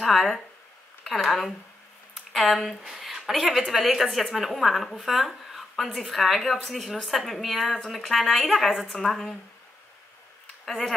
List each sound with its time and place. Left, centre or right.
0.0 s a woman's voice: centre
10.6 s speech: centre